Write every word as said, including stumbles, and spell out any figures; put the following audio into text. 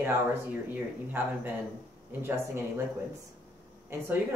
Hours you're, you're, you haven't been ingesting any liquids. And so you're gonna